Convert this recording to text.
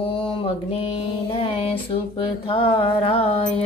ॐ अग्नेय सुपथाराय।